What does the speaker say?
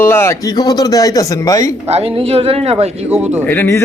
আল্লাহ, কি কবুতর দেখাইতেছেন ভাই? আমি নিজেও জানি না ভাই কি কবুতর। এটা নিজে।